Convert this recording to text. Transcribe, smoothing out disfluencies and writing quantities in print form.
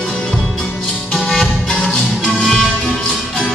(no speech)